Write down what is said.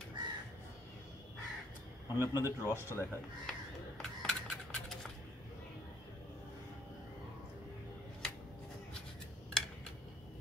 আমি আপনাদের একটু রসটা দেখাই।